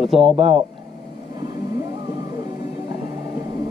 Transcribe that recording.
It's all about.